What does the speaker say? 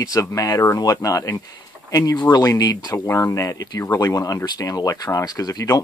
Of matter and whatnot, and you really need to learn that if you really want to understand electronics, because if you don't